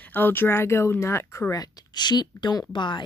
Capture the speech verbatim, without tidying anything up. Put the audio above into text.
L-Drago, not correct. Cheap, don't buy.